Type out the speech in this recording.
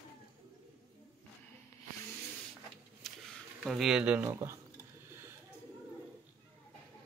और ये दोनों का।